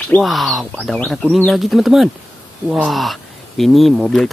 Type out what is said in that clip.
Wow, ada warna kuning lagi teman-teman. Wah, ini mobil.